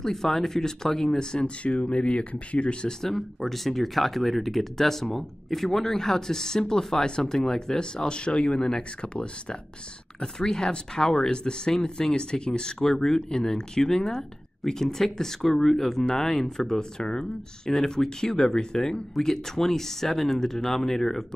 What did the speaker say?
Fine if you're just plugging this into maybe a computer system or just into your calculator to get a decimal. If you're wondering how to simplify something like this, I'll show you in the next couple of steps. A 3/2 power is the same thing as taking a square root and then cubing that. We can take the square root of 9 for both terms, and then if we cube everything, we get 27 in the denominator of